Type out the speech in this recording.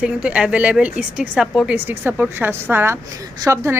কিন্তু available, stick support, stick support ছাড়া সব ধরনের।